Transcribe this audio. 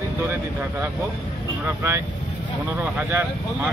ধরে দিতে থাকবো। আমরা প্রায় 15,000।